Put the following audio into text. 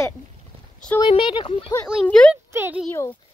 So we made a completely new video.